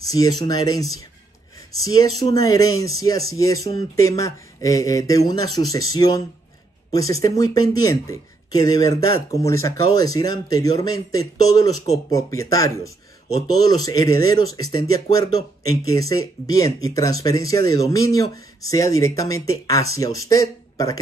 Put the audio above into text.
Si es una herencia. Si es una herencia, si es un tema de una sucesión, pues esté muy pendiente que de verdad, como les acabo de decir anteriormente, todos los copropietarios o todos los herederos estén de acuerdo en que ese bien y transferencia de dominio sea directamente hacia usted para que